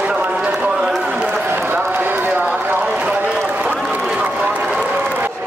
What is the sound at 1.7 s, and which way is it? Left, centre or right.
Run, right.